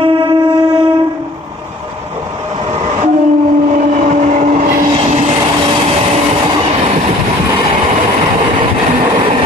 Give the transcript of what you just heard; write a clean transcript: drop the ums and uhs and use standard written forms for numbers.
(no speech)